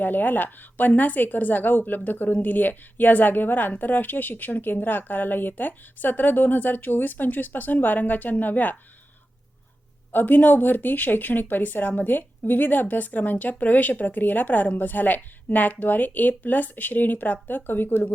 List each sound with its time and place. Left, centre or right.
0.0 s a woman's voice: left
10.1 s a woman's voice: left